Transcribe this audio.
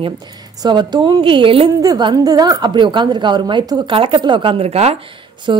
So அவள் தூங்கி எழுந்து வந்து தான் அப்படி உட்காந்துருக்கா, ஒரு மாதிரி தூக்க கலக்கத்தில் உட்காந்துருக்கா. ஸோ.